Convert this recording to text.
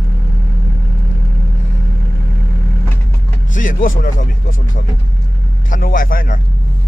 使劲多收点小米，多收点小米，铲头外翻一点。